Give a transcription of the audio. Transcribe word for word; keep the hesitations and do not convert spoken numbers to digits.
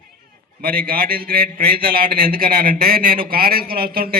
మరి God is great, praise the Lord అని ఎందుకన్నానంటే, నేను కారు వేసుకుని వస్తుంటే.